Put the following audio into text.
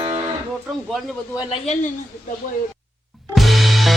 લોટો ગોળ ને બધું હોય લઈ આલ ને ડબ્બો.